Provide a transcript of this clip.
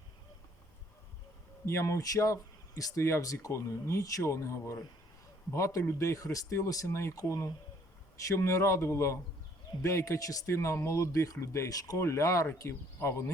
Я мовчав і стояв з іконою, нічого не говорив. Багато людей хрестилося на ікону, що мене радувало, деяка частина молодих людей, школяриків, а вони.